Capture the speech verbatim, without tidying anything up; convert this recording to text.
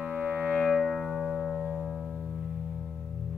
(no speech)